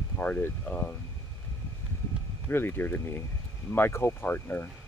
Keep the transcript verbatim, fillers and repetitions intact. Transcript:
Departed, um, really dear to me, my co-partner.